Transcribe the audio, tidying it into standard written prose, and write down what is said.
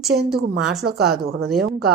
మాటలు కాదు, హృదయం.